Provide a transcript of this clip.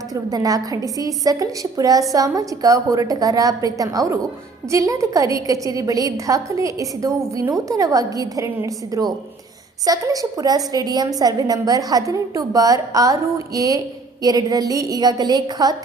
ಮಾಡುತ್ತಿರುವುದನ್ನು ಖಂಡಿಸಿ ಸಕಲೇಶಪುರ ಸಾಮಾಜಿಕ ಹೋರಾಟಗಾರ ಪ್ರೀತಂ ಅವರು ಜಿಲ್ಲಾಧಿಕಾರಿ ಕಚೇರಿ ಬಳಿ ದಾಖಲೆ ಎಸೆದು ವಿನೂತನವಾಗಿ ಧರಣಿ ನಡೆಸಿದರು. ಸಕಲೇಶಪುರ stadium survey number 18/6A2ರಲ್ಲಿ ಈಗಾಗಲೇ ಖಾತೆ.